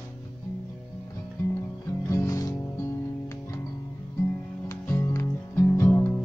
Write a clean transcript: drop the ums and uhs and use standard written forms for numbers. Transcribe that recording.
(no speech)